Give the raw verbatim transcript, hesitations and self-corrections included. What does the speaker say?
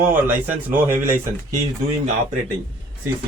License, no heavy license. He is doing operating. See, see.